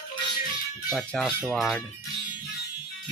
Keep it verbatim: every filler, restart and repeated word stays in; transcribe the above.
पचास वार्ड।